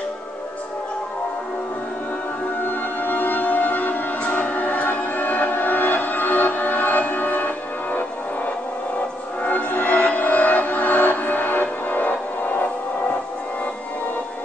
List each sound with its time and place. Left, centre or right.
2.6 s music: left